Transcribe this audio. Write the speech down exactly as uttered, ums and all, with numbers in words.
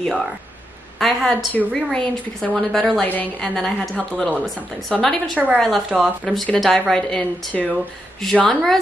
R. I had to rearrange because I wanted better lighting, and then I had to help the little one with something. So I'm not even sure where I left off, but I'm just gonna dive right into genres.